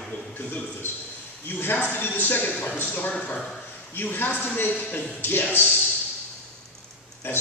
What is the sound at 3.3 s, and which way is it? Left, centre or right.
Speech, centre.